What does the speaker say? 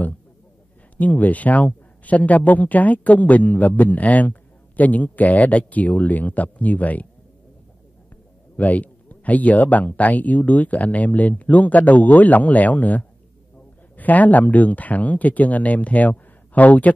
Mừng. Nhưng về sau, sanh ra bông trái công bình và bình an cho những kẻ đã chịu luyện tập như vậy. Vậy, hãy dỡ bàn tay yếu đuối của anh em lên, luôn cả đầu gối lỏng lẻo nữa. Khá làm đường thẳng cho chân anh em theo, hầu cho.